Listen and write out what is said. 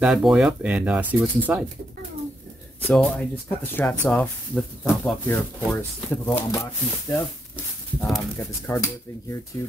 Bad boy up and see what's inside. So I just cut the straps off, lift the top off here, of course, typical unboxing stuff. Got this cardboard thing here too.